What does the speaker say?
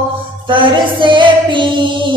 तरसे।